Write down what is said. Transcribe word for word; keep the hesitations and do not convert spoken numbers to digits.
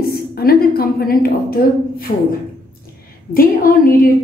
Another component of the food. They are needed.